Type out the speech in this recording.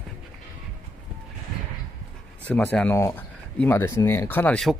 すいません、今ですね、かなりショッ